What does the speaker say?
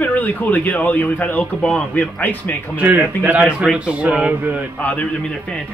Been really cool to get all, you know, we've had El Kabong, we have Iceman coming up. I think he's going to break the world. So good. I mean, they're fantastic.